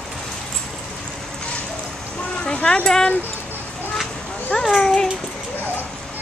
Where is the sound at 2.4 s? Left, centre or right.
Centre.